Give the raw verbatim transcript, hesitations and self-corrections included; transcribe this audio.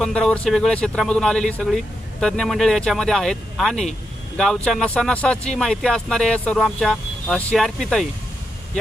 पंधरा वर्ष वेगवेगळ्या क्षेत्रामधून आलेली सगळी तज्ज्ञ मंडळी याच्यामध्ये आहेत आणि गावच्या नसानसाची माहिती असणाऱ्या या सर्व आमच्या C R P ताई.